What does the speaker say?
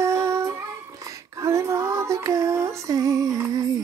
Calling all the girls, hey, hey.